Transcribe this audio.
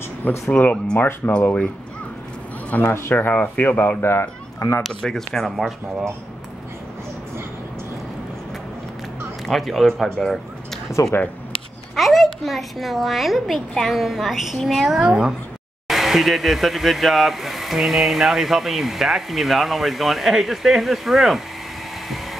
Looks a little marshmallowy. I'm not sure how I feel about that. I'm not the biggest fan of marshmallow. I like the other pie better. It's okay. I like marshmallow. I'm a big fan of marshmallow. Yeah. PJ did such a good job cleaning. Now he's helping you vacuum even. I don't know where he's going. Hey, just stay in this room.